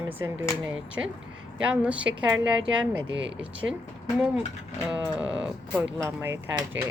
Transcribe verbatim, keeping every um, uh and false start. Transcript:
Düğünü için. Yalnız şekerler yenmediği için mum e, kullanmayı tercih.